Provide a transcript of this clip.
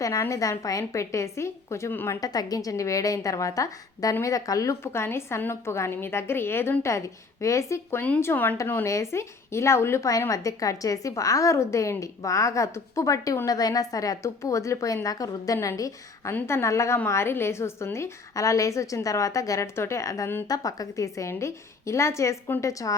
పెనాన్ని దానిపైన పెట్టేసి కొంచెం మంట తగ్గించండి. వేడైన తర్వాత దాని మీద కల్లుప్పు కానీ సన్నుప్పు కానీ మీ దగ్గర ఏది ఉంటే అది వేసి కొంచెం వంట నూనె వేసి ఇలా ఉల్లిపాయని మధ్యకి కట్ చేసి బాగా రుద్దేయండి. బాగా తుప్పు బట్టి ఉన్నదైనా సరే ఆ తుప్పు వదిలిపోయిన దాకా రుద్దండి. అంత నల్లగా మారి లేసి వస్తుంది. అలా లేసి వచ్చిన తర్వాత గరిటెతోటి అదంతా పక్కకి తీసేయండి. ఇలా చేసుకుంటే చాలు.